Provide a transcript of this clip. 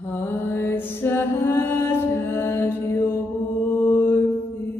I sat at your feet.